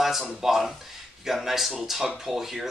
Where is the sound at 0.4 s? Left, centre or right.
Centre.